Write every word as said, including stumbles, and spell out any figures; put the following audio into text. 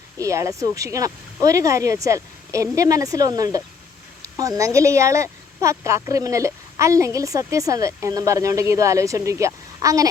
ഇയാളെ സൂക്ഷിക്കണം. ഒരു കാര്യം വെച്ചാൽ എന്റെ മനസ്സിലൊന്നുണ്ട്, ഒന്നെങ്കിൽ ഇയാൾ പക്കാ ക്രിമിനൽ, അല്ലെങ്കിൽ സത്യസന്ധൻ എന്നും പറഞ്ഞുകൊണ്ട് ഗീതു ആലോചിച്ചുകൊണ്ടിരിക്കുക. അങ്ങനെ.